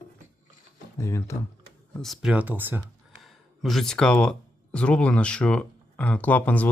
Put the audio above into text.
Де він там спрятався. Дуже цікаво зроблено, що клапан з